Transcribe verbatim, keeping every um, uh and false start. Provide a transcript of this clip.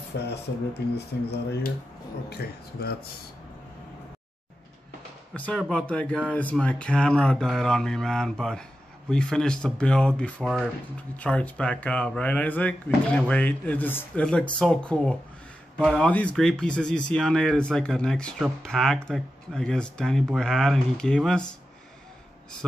Fast at ripping these things out of here. Okay, so that's... Sorry about that, guys. My camera died on me, man, but we finished the build before it charged back up, right, Isaac? We couldn't wait. It just, it looks so cool. But all these gray pieces you see on it, it's like an extra pack that I guess Danny Boy had and he gave us. So.